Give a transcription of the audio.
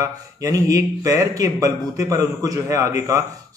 यानी एक पैर के बलबूते पर उनको जो है आगे का।